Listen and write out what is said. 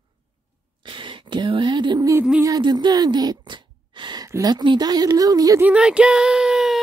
Go ahead and leave me, I deserve it. Let me die alone here, Dinaka!